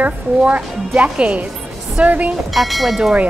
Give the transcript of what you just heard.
For decades, serving Ecuadorians.